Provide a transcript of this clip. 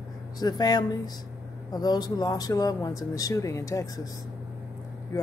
To the families of those who lost your loved ones in the shooting in Texas, you